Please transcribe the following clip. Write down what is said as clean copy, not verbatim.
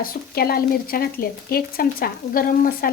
सुक्या लाल मिरच्या घातल्यात. 1 चमचा गरम मसाला.